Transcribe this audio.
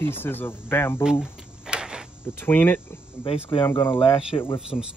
Pieces of bamboo between it. And basically, I'm gonna lash it with some